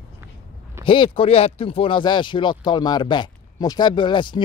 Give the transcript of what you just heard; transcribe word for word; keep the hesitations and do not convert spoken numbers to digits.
Hétkor jöhettünk volna az első lattal már be. Most ebből lesz.